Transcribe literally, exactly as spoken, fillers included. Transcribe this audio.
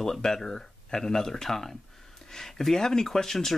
It better at another time. If you have any questions or